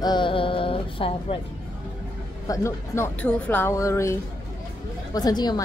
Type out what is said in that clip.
Fabric, but not too flowery。我曾经有买。